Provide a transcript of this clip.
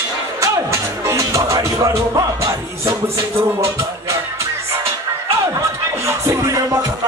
Bakali baroma bariza omuseto wa panya. Sindira makama.